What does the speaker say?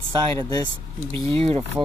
Side of this beautiful